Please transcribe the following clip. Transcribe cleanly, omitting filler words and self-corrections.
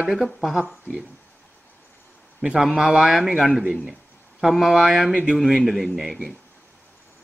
බාධක පහක් තියෙනවා. මේ සම්මා වායාමයේ ගන්න දෙන්නේ නැහැ. සම්මා වායාමයේ දියුණු වෙන්න දෙන්නේ නැහැ ඒකෙන්.